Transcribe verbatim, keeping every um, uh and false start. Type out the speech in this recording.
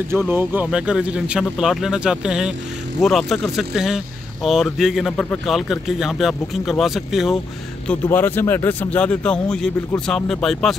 जो लोग omega residencia में प्लाट लेना चाहते हैं वो राब्ता कर सकते हैं और दिए गए नंबर पर कॉल करके यहाँ पे आप बुकिंग करवा सकते हो। तो दोबारा से मैं एड्रेस समझा देता हूँ। ये बिल्कुल सामने बाईपास।